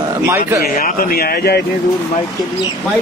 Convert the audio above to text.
Mic यहाँ तो नहीं आया जाए इतनी दूर माइक के लिए।